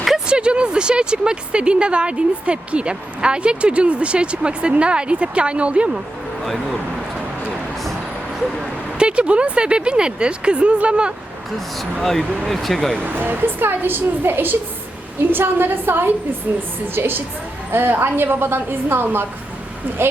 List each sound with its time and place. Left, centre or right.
0.3 s speech: centre
6.4 s speech: centre
9.0 s speech: right
12.5 s speech: centre
13.0 s a woman's voice: right